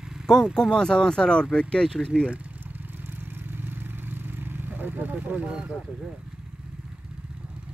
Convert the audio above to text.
¿Cómo vamos a avanzar ahora? ¿Qué ha hecho Luis Miguel? Ahí está el petróleo.